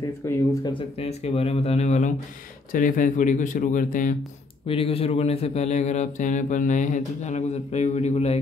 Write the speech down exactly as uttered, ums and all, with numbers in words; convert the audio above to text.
इसको यूज़ कर सकते हैं, इसके बारे में बताने वाला हूँ। चलिए फ्रेंड्स, वीडियो को शुरू करते हैं। वीडियो को शुरू करने से पहले अगर आप चैनल पर नए हैं तो चैनल को सब्सक्राइब, वीडियो को लाइक।